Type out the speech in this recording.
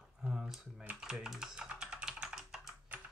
So in my case,